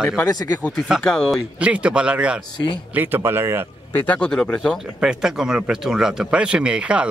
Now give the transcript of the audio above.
Me parece que es justificado hoy. Listo para largar. ¿Sí? Listo para largar. ¿Petaco te lo prestó? Petaco me lo prestó un rato. Parece mi ahijado.